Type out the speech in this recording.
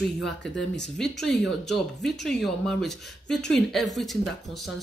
In your academics, victory in your job, victory in your marriage, victory in everything that concerns.